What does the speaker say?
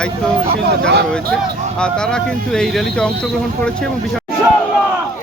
দায়িত্বশীল যারা রয়েছে তারা কিন্তু এই র্যালিতে অংশগ্রহণ করেছে এবং বিশাল।